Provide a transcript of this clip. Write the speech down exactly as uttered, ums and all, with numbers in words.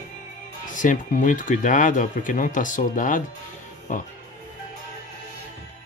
Sempre com muito cuidado, ó, porque não tá soldado, ó.